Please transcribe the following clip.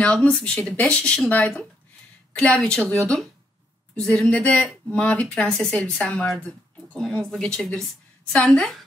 Aldım, nasıl bir şeydi? 5 yaşındaydım. Klavye çalıyordum. Üzerimde de mavi prenses elbisem vardı. Bu konuyu hızlı geçebiliriz. Sen de?